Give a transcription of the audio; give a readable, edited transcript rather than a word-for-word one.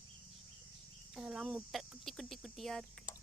அதெல்லாம் முட்டை குட்டி குட்டி குட்டியாக இருக்குது.